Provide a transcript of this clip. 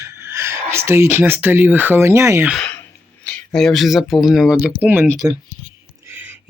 Стоїть на столі, вихолоняє, а я вже заповнила документи.